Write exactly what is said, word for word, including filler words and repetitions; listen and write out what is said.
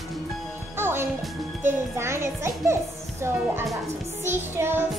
Oh, and the design is like this. So I got some seashells.